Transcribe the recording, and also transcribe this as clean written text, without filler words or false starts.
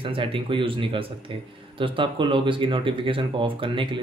Setting को use नहीं कर सकते। दोस्तों आपको lock screen notification को ऑफ करने के लिए।